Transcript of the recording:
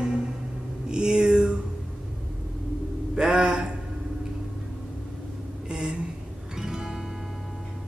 You back in.